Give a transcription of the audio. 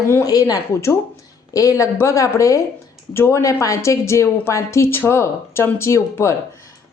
હું એ નાખું છું. એ લગભગ આપણે જુઓ ને પાંચેક જેવું, 5થી 6 ચમચી ઉપર.